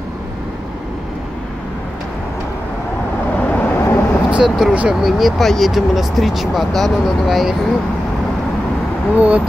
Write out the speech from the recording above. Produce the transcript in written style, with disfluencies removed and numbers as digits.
В центр уже мы не поедем, у нас 3 чемодана на двоих. Вот.